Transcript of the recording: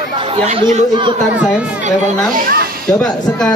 Yang dulu ikutan sains level 6, coba sekarang.